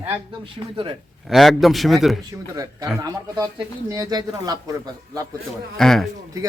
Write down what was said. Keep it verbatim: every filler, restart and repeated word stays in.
একদম সীমিত রেট। একদম সীমিত। একদম সীমিত রেট, কারণ আমার কথা হচ্ছে কি, নিয়ে যায় যেন লাভ করে লাভ করতে পারে। হ্যাঁ। ঠিক।